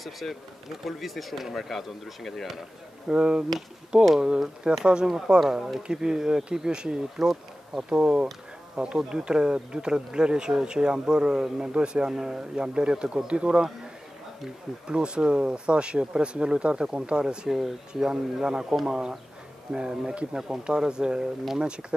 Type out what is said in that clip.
Sepse nuk po lëvizni shumë në merkato, ndryshe nga Tirana. Po, e thashë më përpara, ekipi është i plotë, ato 2-3 blerje që janë bërë, mendoj se janë blerje të goditura. Plus thashë që presim dhe lojtarët e kombëtares që janë akoma me ekipin e kombëtares dhe në moment që kthehen.